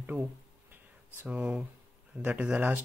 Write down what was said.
2. So that is the last.